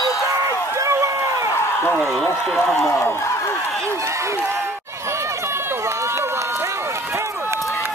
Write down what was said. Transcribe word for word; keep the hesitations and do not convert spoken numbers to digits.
Goal, Western Admiral.